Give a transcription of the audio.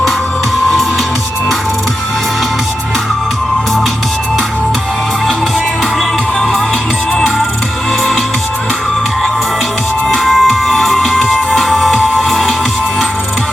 (no speech)